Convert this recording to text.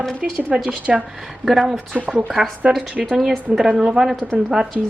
Mamy 220 gramów cukru caster, czyli to nie jest ten granulowany, to ten bardziej